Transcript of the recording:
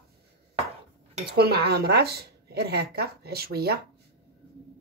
تكون ما عامراش، غير هكا غير شوية.